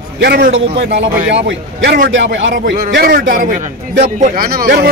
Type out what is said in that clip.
21, 30, 40, 50, 21, 50, 60, 21, 60, 70.